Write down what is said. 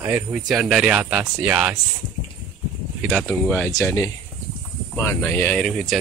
Air hujan dari atas ya. Kita tunggu aja nih. Mana ya air hujan?